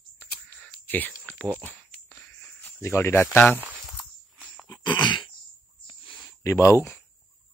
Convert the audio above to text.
Okey, kapok. Jadi kalau dia datang, dia bau.